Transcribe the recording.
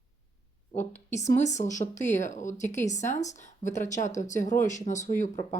От і смисл, що ти, от який сенс витрачати ці гроші на свою пропаганду?